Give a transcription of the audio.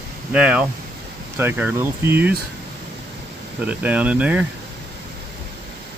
Now, take our little fuse, put it down in there.